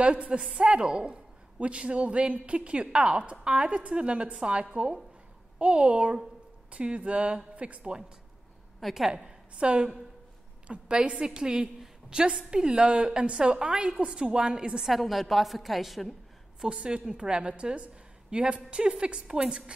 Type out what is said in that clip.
Go to the saddle, which will then kick you out either to the limit cycle or to the fixed point. Okay, so basically just below, and so I equals to 1 is a saddle node bifurcation for certain parameters. You have two fixed points.